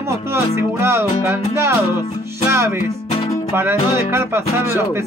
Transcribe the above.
Tenemos todo asegurado, candados, llaves, para no dejar pasar a los